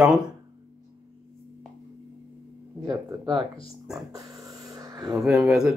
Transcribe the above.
Down. Yeah, the darkest one. November.